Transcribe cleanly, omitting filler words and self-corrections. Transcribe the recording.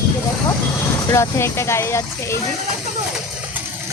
দেখো রথের একটা গাড়ি যাচ্ছে, এই যে।